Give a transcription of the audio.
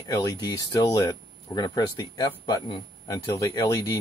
LED still lit. We're going to press the F button until the LED